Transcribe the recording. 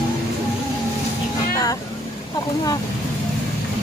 ค่ะขอบคุณค่ะ